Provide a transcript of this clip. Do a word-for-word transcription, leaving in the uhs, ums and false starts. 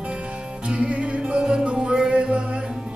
Deeper than the worry line.